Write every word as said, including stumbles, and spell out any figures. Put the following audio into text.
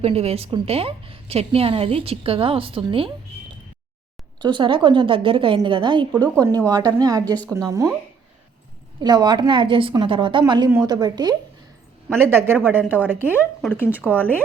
పిండి వేసుకుంటే చట్నీ అనేది చిక్కగా వస్తుంది. చూసారా, కొంచెం దగ్గరికి అయింది కదా. ఇప్పుడు కొన్ని వాటర్ని యాడ్ చేసుకుందాము. ఇలా వాటర్ని యాడ్ చేసుకున్న తర్వాత మళ్ళీ మూత పెట్టి మళ్ళీ దగ్గర పడేంత వరకు ఉడికించుకోవాలి.